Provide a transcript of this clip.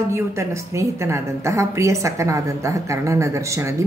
ತನ್ನ ಸ್ನೇಹಿತನಾದಂತಹ ಪ್ರಿಯ ಸಖನಾದಂತಹ ಕರ್ಣನ ದರ್ಶನದಿ.